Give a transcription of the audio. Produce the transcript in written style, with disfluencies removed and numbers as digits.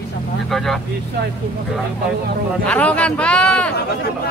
Gitu aja. Bisa itu. Arogan, Pak.